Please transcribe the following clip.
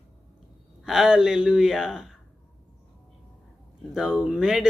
Hallelujah. Thou made.